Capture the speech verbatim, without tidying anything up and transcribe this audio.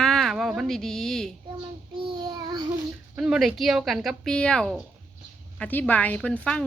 เว้ามันดี ก็มันเปรี้ยว ๆ มันบ่ได้เกี่ยวกันกับเปรี้ยว อธิบายให้เพิ่นฟัง.